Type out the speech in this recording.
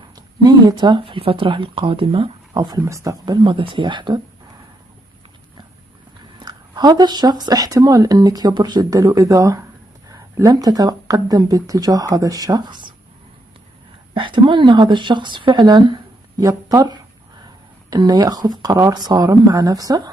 نيته في الفترة القادمة أو في المستقبل ماذا سيحدث؟ هذا الشخص احتمال أنك يا برج الدلو إذا لم تتقدم باتجاه هذا الشخص، احتمال أن هذا الشخص فعلا يضطر أنه يأخذ قرار صارم مع نفسه.